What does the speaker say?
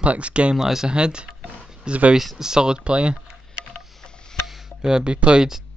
Complex game lies ahead. He's a very solid player. He played.